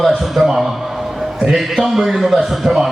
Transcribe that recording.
അശുദ്ധമാണ്, രക്തം വീഴുന്നത് അശുദ്ധമാണ്.